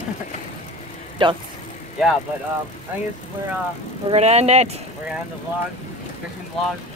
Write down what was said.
Ducks. Yeah, but I guess we're going to end it. We're going to end the vlog, fishing vlog.